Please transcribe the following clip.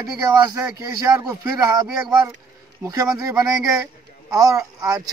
के वास्ते केसीआर को फिर अभी एक बार मुख्यमंत्री बनेंगे और अच्छे।